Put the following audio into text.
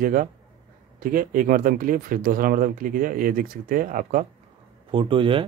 ठीक है, एक मरतम क्लिक, फिर दूसरा मरतम क्लिक कीजिएगा। ये देख सकते हैं आपका फ़ोटो जो है।